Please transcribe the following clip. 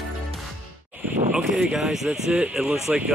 Okay guys, that's it. It looks like